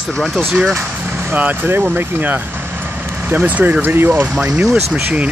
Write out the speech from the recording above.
Rentals here. Today we're making a demonstrator video of my newest machine,